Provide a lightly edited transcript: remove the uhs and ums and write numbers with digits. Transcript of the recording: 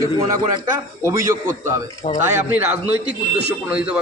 কোনো না কোনো একটা অভিযোগ করতে হবে। তাই আপনি রাজনৈতিক উদ্দেশ্য প্রণোদিতভাবে।